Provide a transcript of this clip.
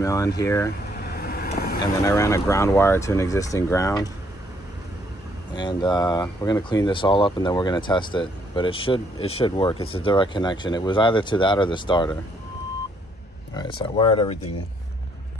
End here, and then I ran a ground wire to an existing ground, and we're gonna clean this all up and then we're gonna test it. But it should work. It's a direct connection. It was either to that or the starter. All right, so I wired everything.